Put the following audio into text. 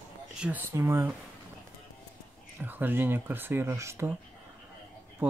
Сейчас снимаю охлаждение Corsair что?